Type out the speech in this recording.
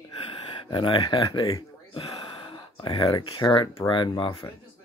And I had a carrot bran muffin.